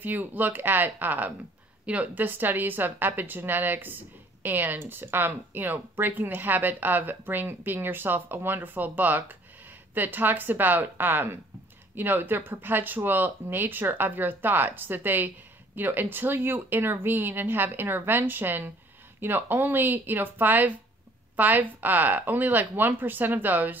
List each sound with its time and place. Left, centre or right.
0.0 s a woman's voice: right